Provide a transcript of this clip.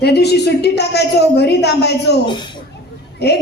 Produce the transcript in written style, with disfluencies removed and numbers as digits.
त्या दिवशी सुट्टी टाकायचो, घरी थांबायचो. एक.